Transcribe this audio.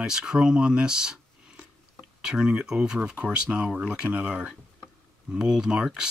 Nice chrome on this. Turning it over, of course, now we're looking at our mold marks.